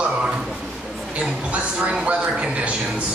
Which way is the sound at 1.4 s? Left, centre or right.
Right.